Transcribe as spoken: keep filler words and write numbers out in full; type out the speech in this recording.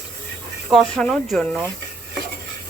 কষানোর জন্য।